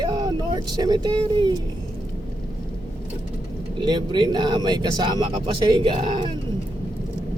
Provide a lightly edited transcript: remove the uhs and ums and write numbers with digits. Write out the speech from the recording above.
North Cemetery. Libre na, may kasama ka pa sa higaan.